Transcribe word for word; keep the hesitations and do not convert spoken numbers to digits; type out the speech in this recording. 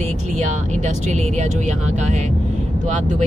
देख लिया, industrial area जो यहाँ का है, तो आप दुबई।